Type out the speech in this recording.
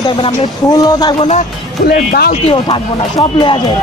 দেখবেন আপনি ফুলও থাকবো না, ফুলের বালতিও থাকবো না, সব লয়া যাবে।